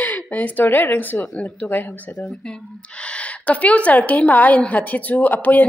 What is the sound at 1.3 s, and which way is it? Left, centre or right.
Speech, left.